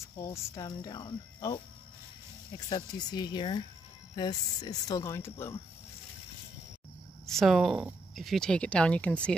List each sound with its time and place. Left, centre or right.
0.2 s speech: centre
7.2 s speech: centre